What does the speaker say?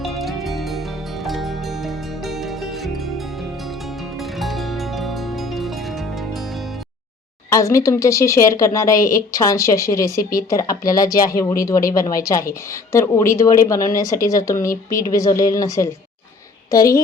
आज मी तुमच्याशी शेअर करणार आहे एक छानशी अशी रेसिपी. तर आपल्याला जे आहे उडीद वडे बनवायचे आहे. तर उडीद वडे बनवण्यासाठी जर तुम्ही पीठ भिजवलेले नसेल तरीही.